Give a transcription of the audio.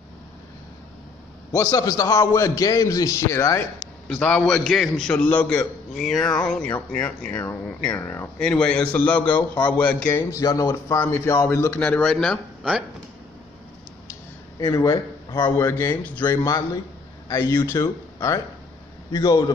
What's up? It's the Hardware Games and shit, alright? It's the Hardware Games. Let me show the logo. Anyway, it's the logo, Hardware Games. Y'all know where to find me if y'all already looking at it right now, alright? Anyway, Hardware Games, Dre Motley at YouTube, alright? You go to